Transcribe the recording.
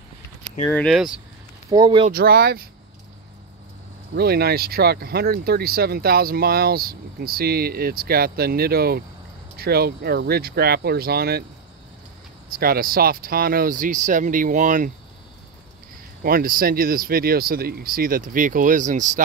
Here it is, four-wheel drive. Really nice truck, 137,000 miles. You can see it's got the Nitto Trail or Ridge Grapplers on it. It's got a Softano Z71. I wanted to send you this video so that you can see that the vehicle is in stock.